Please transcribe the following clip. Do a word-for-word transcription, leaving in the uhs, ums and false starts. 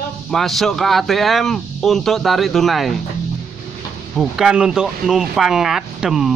Masuk ke A T M untuk tarik tunai, bukan untuk numpang ngadem.